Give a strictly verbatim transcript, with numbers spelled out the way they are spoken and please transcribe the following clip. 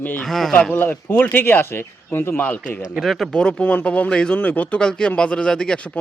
এই হ্যাঁ, পোকাগুলা ফুল ঠিকই আসে কিন্তু মাল ঠিক না। এটার একটা বড় প্রমাণ পাবো আমরা এই জন্যই, গতকালকে আমি বাজারে যাই দেখি একশো।